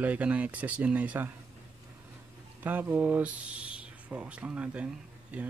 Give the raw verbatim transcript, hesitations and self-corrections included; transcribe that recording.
Lagay ka ng excess dyan na isa. Tapos, focus lang natin. Yan.